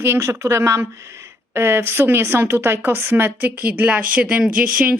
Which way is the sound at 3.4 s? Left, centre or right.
Right.